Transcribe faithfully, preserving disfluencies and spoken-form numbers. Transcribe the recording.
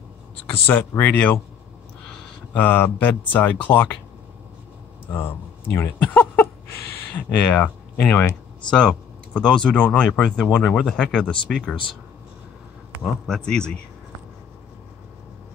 Cassette radio, uh, bedside clock um, unit. Yeah. Anyway, so for those who don't know, you're probably wondering, where the heck are the speakers? Well, that's easy.